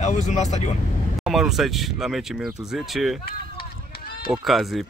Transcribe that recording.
Auzim la stadion. Am ajuns aici la meci în minutul 10. Ocazie.